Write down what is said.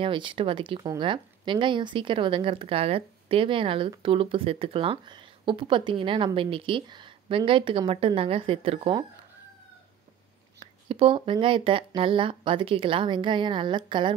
வச்சுட்டு வதக்கிக்கோங்க. வெங்காயம் சீக்கிரம் வதங்கிறதுக்காக தேவையான அளவுக்கு துளுப்பு சேர்த்துக்கலாம். உப்பு பார்த்திங்கன்னா நம்ம இன்றைக்கி வெங்காயத்துக்கு மட்டும்தாங்க சேர்த்துருக்கோம். இப்போது வெங்காயத்தை நல்லா வதக்கிக்கலாம். வெங்காயம் நல்லா கலர்